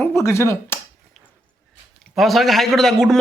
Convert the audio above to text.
কিছু না। বাবা, সবাইকে হাই করে দাও, গুড।